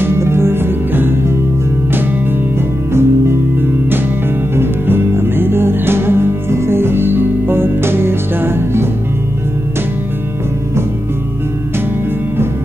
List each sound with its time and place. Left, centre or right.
0.0 s music: right
2.9 s music: right
4.6 s music: right